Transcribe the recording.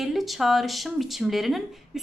Belli çağrışım biçimlerinin.